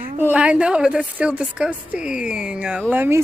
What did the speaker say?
I know, but that's still disgusting. Let me